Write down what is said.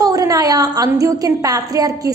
പൗരനായ അന്ത്യോക്യൻ പാത്രിയാർക്കീസ്.